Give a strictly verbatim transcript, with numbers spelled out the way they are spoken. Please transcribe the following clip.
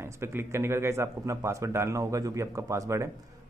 इस पर क्लिक करने के बाद गाइस आपको अपना पासवर्ड डालना होगा, जो भी आपका पासवर्ड है।